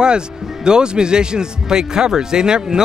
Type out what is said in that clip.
Was those musicians played covers. They never, no.